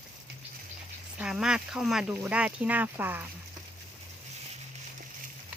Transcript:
สามารถเข้ามาดูได้ที่หน้าฟาร์ม